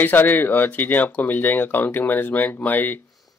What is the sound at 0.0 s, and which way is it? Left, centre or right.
Speech, left.